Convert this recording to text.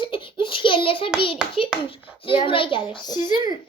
3 gəlirsə 1, 2, 3. Siz Yəni bura gəlirsiniz. Sizin.